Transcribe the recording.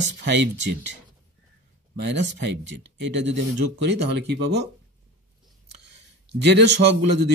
5z, minus 5z। এটা যদি আমি যোগ করি তাহলে কি পাবো? জেডের সহগগুলো যদি